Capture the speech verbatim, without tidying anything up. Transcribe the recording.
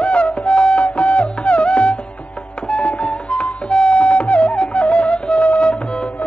(no speech)